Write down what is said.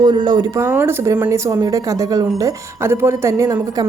പോലുള്ള ഒരുപാട് സുബ്രഹ്മണ്യ സ്വാമിയുടെ കഥകളുണ്ട്. അതുപോലെ തന്നെ നമുക്ക്.